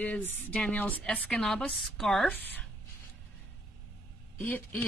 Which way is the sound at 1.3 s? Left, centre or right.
Centre.